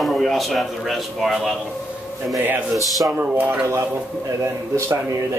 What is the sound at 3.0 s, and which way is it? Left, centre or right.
Speech, right.